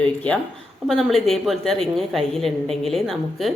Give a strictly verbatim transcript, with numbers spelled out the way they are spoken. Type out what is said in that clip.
ഉപയോഗിക്കാം. അപ്പോൾ നമ്മൾ ഇതേപോലത്തെ റിങ് കയ്യിലുണ്ടെങ്കിൽ നമുക്ക്.